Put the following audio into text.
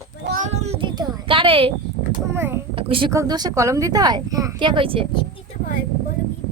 কলম দিতে হয়। কারে? তোমায়। শিক্ষক দিবসে কলম দিতে হয়? হ্যাঁ। কে কইছে? দিতে হয় বলো।